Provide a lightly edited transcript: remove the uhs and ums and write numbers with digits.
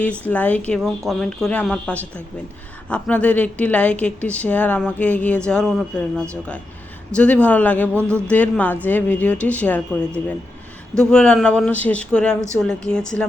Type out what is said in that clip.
Please like এবং comment করে আমার পাশে থাকবেন। আপনাদের একটি লাইক, একটি শেয়ার আমাকে এগিয়ে যাওয়ার অনুপ্রেরণা যোগায়। যদি ভালো লাগে বন্ধুদের মাঝে ভিডিওটি শেয়ার করে দিবেন। দুপুরে রান্নাবান্না শেষ করে আমি চলে গিয়েছিলাম।